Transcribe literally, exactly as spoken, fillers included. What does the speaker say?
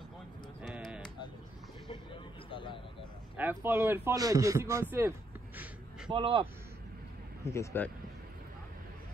Yeah. Uh, follow it, follow it. J C gonna save. Follow up. He gets back.